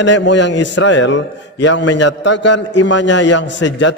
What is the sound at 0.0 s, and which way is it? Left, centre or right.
A man's voice, left.